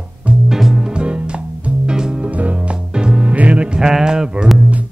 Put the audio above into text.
In a cavern.